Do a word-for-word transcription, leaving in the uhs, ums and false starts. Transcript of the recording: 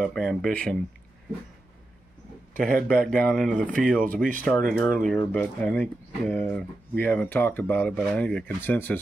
Up ambition to head back down into the fields. We started earlier, but I think uh, we haven't talked about it, but I think the consensus.